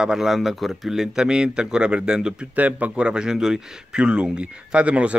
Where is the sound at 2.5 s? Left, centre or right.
Right.